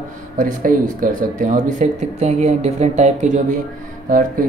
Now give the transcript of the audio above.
और इसका यूज़ कर सकते हैं। और भी देख सकते हैं कि डिफरेंट टाइप के जो भी अर्थ।